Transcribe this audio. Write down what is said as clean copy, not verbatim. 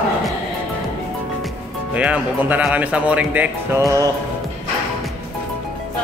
So yan, pupunta na kami sa mooring deck. So,